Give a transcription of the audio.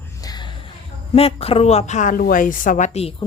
แม่ครัวพารวยสวัสดีคุณ